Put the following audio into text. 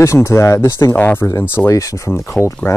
addition to that, this thing offers insulation from the cold ground.